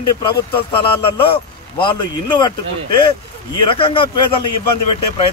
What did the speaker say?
ప్రభుత్వ స్థలాలలో వాళ్ళు ఇల్లు కట్టుకుంటే ఈ రకంగా పేదల్ని ఇబ్బంది పెట్టే ప్రయత్నం.